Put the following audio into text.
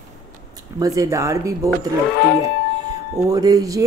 मज़ेदार भी बहुत लगती है। और ये।